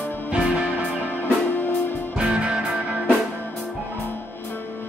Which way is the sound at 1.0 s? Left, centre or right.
Left.